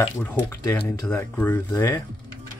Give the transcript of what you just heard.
That would hook down into that groove there.